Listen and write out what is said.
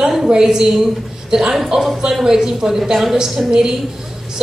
Fundraising, that I'm over fundraising for the Founders Committee.